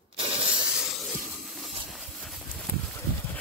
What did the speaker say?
(no speech)